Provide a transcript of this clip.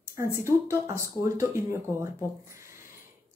Anzitutto ascolto il mio corpo.